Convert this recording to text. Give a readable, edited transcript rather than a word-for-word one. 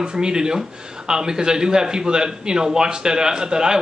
For me to do, because I do have people that, you know, watch that I